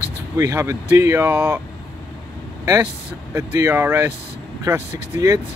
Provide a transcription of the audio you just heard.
Next we have a DRS Class 68.